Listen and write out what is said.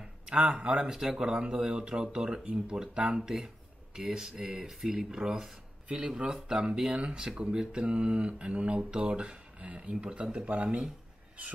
Ah, ahora me estoy acordando de otro autor importante que es Philip Roth. Philip Roth también se convierte en un autor importante para mí.